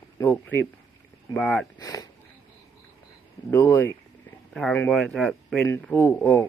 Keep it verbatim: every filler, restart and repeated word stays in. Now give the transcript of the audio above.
หกสิบ บาท โดย ทางบริษัทเป็นผู้ออก